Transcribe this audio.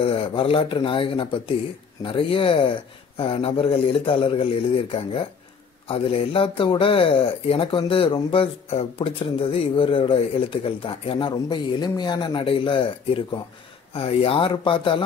வரலாற்று நாயகனை பற்றி நிறைய நபர்கள், எழுத்தாளர்கள் எழுதியிருக்காங்க. அதில் எல்லாத்த விட எனக்கு வந்து ரொம்ப பிடிச்சிருந்தது இவரோட எழுத்துக்கள் தான். ஏன்னா ரொம்ப எளிமையான நடையில் இருக்கும். யார் பார்த்தாலும்.